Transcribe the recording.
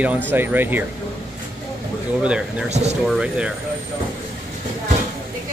On site right here. Go over there, and there's the store right there.